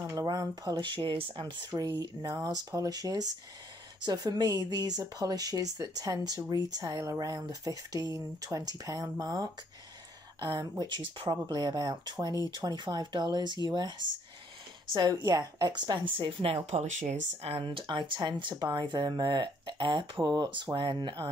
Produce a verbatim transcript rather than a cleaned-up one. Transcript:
Laurent polishes and three NARS polishes. So for me, these are polishes that tend to retail around the fifteen, twenty pound mark, um, which is probably about twenty, twenty-five dollars U S. So yeah, expensive nail polishes, and I tend to buy them at airports when